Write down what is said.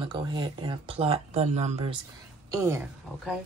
Go ahead and plot the numbers in, okay?